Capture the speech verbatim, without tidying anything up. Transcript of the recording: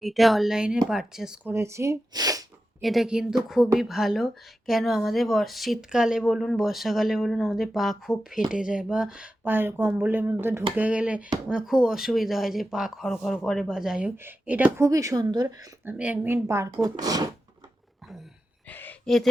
এটা অনলাইনে পারচেস করেছি। এটা কিন্তু খুবই ভালো। কেন আমাদের শীতকালে বলুন, বর্ষাকালে বলুন, আমাদের পা খুব ফেটে যায় বা পায়ের কম্বলের মধ্যে ঢুকে গেলে খুব অসুবিধা হয় যে পা খড়খড় করে বা যাই হোক। এটা খুবই সুন্দর। আমি এক মিনিট বার করছি। এতে।